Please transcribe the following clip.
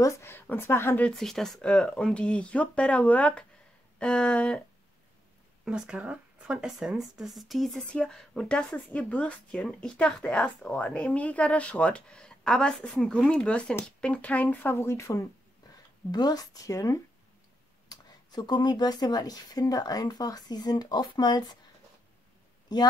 Und zwar handelt sich das um die You Better Work Mascara von Essence. Das ist dieses hier und das ist ihr Bürstchen. Ich dachte erst, oh nee, mega der Schrott. Aber es ist ein Gummibürstchen. Ich bin kein Favorit von Bürstchen. So Gummibürstchen, weil ich finde einfach, sie sind oftmals, ja,